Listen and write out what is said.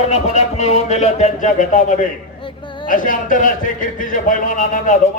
पदक मिळवून दिलं त्यांच्या गटामध्ये. असे आंतरराष्ट्रीय कीर्तीचे पैलवान आनंद.